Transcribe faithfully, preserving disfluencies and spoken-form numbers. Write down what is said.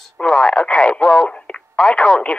Right, okay. Well, I can't give